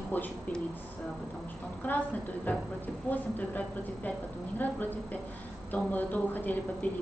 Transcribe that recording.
Хочет пилиться, потому что он красный, то играет против 8, то играет против 5, потом не играет против 5, потом то вы хотели попилить.